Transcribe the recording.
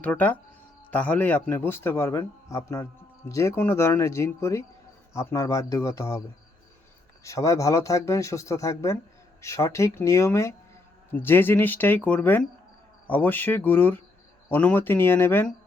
মন্ত্রটা, তাহলেই আপনি বুঝতে পারবেন আপনার যে কোনো ধরনের জিনপরি আপনার বাধ্যগত হবে। সবাই ভালো থাকবেন, সুস্থ থাকবেন। সঠিক নিয়মে যে জিনিসটাই করবেন অবশ্যই গুরুর অনুমতি নিয়ে নেবেন।